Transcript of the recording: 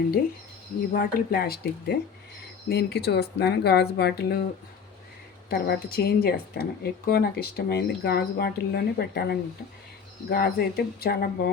అండి. ఈ బాటిల్ ప్లాస్టిక్దే. దీనికి చూస్తున్నాను గాజు బాటిల్ తర్వాత చేంజ్ చేస్తాను. ఎక్కువ నాకు ఇష్టమైంది గాజు బాటిల్లోనే పెట్టాలనుకుంటా. గాజు అయితే చాలా బాగుంది.